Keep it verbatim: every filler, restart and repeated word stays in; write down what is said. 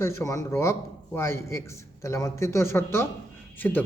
সমান rho of Y x. তাহলে আমার তৃতীয় শর্ত সিদ্ধ।